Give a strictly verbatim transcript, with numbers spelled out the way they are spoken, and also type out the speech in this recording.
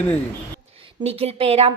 Nikhil Peram.